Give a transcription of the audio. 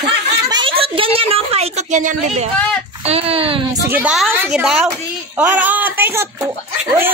Paikot ganyan, no? Paikot ganyan, bebe. Sige daw, sige daw. Oh, paikot. Uy.